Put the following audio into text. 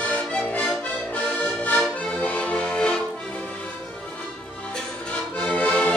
(no speech)